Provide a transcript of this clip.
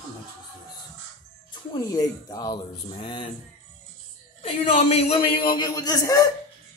How much is this? $28, man. And you know what I mean? Women you gonna get with this hat?